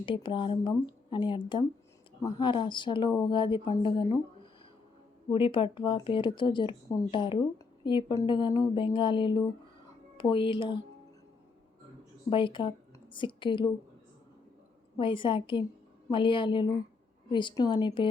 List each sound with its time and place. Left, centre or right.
0.0 s speech: left
5.3 s speech: left
12.3 s speech: left
14.9 s speech: left